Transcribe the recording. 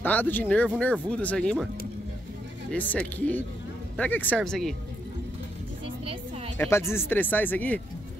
Tado de nervo nervudo isso aqui, mano. Esse aqui... Pra que que serve isso aqui? Desestressar. É pra desestressar isso aqui?